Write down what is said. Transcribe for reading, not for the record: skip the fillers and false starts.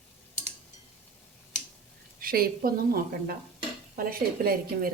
ഷേപ്പൊന്നും നോക്കണ്ട, പല ഷേപ്പിലായിരിക്കും വരുന്നത്.